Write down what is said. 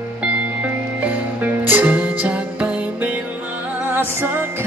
เธอจากไปไม่ลาสัก